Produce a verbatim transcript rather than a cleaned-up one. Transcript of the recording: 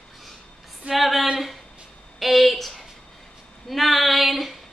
Seven, eight, nine,